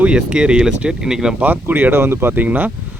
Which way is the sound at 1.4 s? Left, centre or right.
Right.